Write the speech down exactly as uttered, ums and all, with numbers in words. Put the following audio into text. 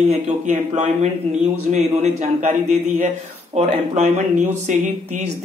है, क्योंकि employment news में इन्होंने जानकारी दे दी है और एम्प्लॉयमेंट न्यूज से ही तीस।